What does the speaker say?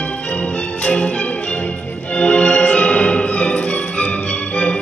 Jätti muljet vaid nendele.